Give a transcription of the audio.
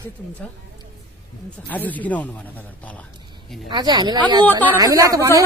हुन्छ। आज चाहिँ किन आउनु भएन तपाईँहरू तल? आज हामीलाई त।